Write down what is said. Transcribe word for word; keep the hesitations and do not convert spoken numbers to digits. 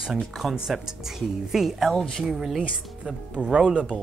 Concept T V, L G released the rollable.